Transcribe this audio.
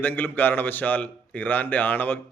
ഏതെങ്കിലും കാരണവശാൽ ഇറാന്റെ ആണവ